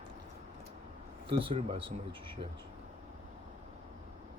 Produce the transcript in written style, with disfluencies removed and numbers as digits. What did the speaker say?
뜻을 말씀해 주셔야죠.